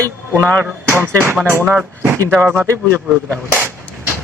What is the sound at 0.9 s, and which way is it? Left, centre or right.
Speech, right.